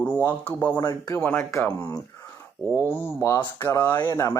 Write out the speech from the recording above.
உருவாக்குபவனுக்கு வணக்கம். ஓம் பாஸ்கராய நம.